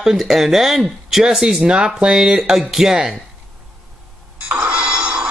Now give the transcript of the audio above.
And then Jesse's not playing it again.